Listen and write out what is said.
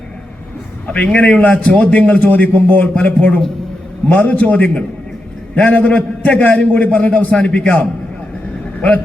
അപ്പൊ ഇങ്ങനെയുള്ള ചോദ്യങ്ങൾ ചോദിക്കുമ്പോൾ പലപ്പോഴും മറു ചോദ്യങ്ങൾ. ഞാൻ അതിലൊറ്റ കാര്യം കൂടി പറഞ്ഞിട്ട് അവസാനിപ്പിക്കാം.